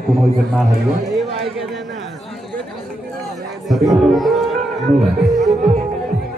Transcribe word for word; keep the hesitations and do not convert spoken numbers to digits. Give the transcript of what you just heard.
কোনো উইকেট না হারিয়ে thirty no.